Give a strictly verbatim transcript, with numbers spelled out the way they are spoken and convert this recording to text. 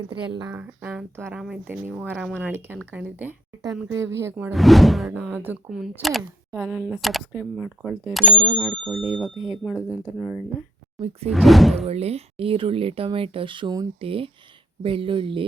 ಇದ್ರೆ ಎಲ್ಲ ನಾನಂತೂ ಆರಾಮಿದ್ದೆ, ನೀವು ಆರಾಮ ನಾಳಿಕೆ ಅನ್ಕೊಂಡಿದ್ದೆ. ಮಟನ್ ಗ್ರೇವಿ ಹೇಗೆ ಮಾಡೋದು ನೋಡೋಣ. ಅದಕ್ಕೂ ಮುಂಚೆ ಚಾನಲ್ನ ಸಬ್ಸ್ಕ್ರೈಬ್ ಮಾಡ್ಕೊಳ್ತಾ ಇರೋರು ಮಾಡ್ಕೊಳ್ಳಿ. ಇವಾಗ ಹೇಗೆ ಮಾಡೋದು ಅಂತ ನೋಡೋಣ. ಮಿಕ್ಸಿ ಜಾರ್ ತಗೊಳ್ಳಿ. ಈರುಳ್ಳಿ, ಟೊಮೆಟೊ, ಶುಂಠಿ, ಬೆಳ್ಳುಳ್ಳಿ.